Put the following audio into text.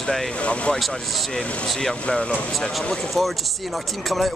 Today, I'm quite excited to see him. He's a young player, a lot of potential. I'm looking forward to seeing our team coming out.